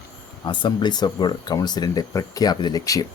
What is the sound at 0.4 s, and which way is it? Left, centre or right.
Speech, centre.